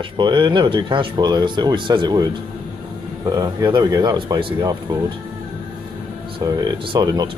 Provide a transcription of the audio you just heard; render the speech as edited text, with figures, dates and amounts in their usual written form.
Cashport. It never do cashport though, it always says it would. But yeah, there we go, that was basically the afterboard. So it decided not to